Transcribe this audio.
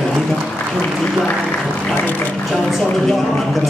นี้ครับ เจ้าซ่อน นำเข้ามา